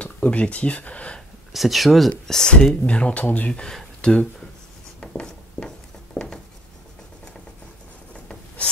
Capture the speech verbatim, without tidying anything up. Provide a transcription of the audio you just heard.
Objectif. Cette chose, c'est bien entendu de